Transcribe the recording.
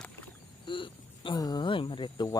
เอ้ยไม่ได้ตัว